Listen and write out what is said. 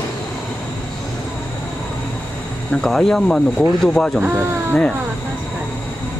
なんかアイアンマンのゴールドバージョンみたいなね。あー、確かに。